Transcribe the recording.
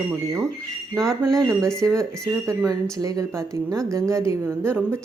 முடியும். நார்மலாக நம்ம சிவபெருமானின் சிலைகள் பார்த்திங்கன்னா கங்காதேவி வந்து ரொம்ப